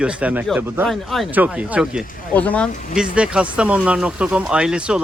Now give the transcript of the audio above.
Göstermekte Yok, bu da. Aynen, çok iyi, çok iyi. O zaman biz de kastamonular.com ailesi olarak